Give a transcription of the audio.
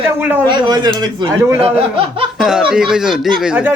উল্টা। ওই যেটা দেখছো। আচ্ছা, উল্টা। ঠিক হয়েছে, ঠিক হয়েছে। আচ্ছা।